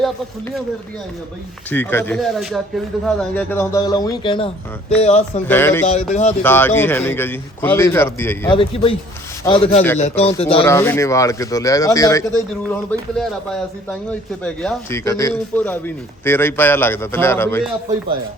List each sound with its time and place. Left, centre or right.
1.7 s speech: centre; by 5.4 s left
5.5 s speech: centre
5.8 s speech: left
6.4 s speech: centre
8.5 s speech: left
10.7 s speech: centre